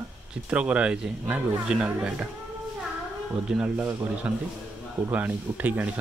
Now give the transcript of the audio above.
ଚିତ୍ର କରାହେଇଛି ନା ବି ଓରିଜିନାଲଟା, ଏଇଟା ଓରିଜିନାଲଟା କରିଛନ୍ତି, କେଉଁଠୁ ଆଣି ଉଠେଇକି ଆଣିଛନ୍ତି।